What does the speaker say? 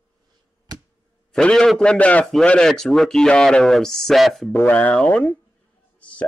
For the Oakland Athletics, rookie auto of Seth Brown.